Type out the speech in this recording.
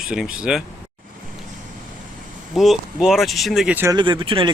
Göstereyim size. Bu araç için de geçerli ve bütün